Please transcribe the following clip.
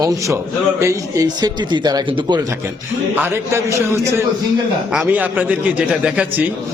অংশ এই সেটটিতেই তারা কিন্তু করে থাকেন। আরেকটা বিষয় হচ্ছে, আমি আপনাদেরকে যেটা দেখাচ্ছি,